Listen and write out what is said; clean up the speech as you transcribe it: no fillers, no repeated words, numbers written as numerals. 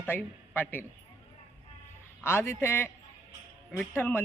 ताई पाटील. आज इथे विठ्ठल.